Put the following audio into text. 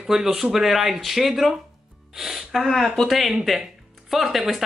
Quello supererà il cedro. Ah, potente! Forte questa.